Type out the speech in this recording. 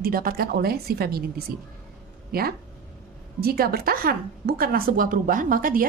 didapatkan oleh si feminin di sini. Ya. Jika bertahan bukanlah sebuah perubahan, maka dia